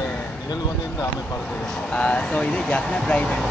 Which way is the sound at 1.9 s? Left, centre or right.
Centre.